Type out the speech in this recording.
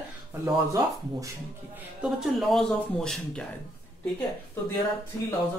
Laws of motion की। तो बच्चों laws of motion क्या है, ठीक है, तो there are three laws.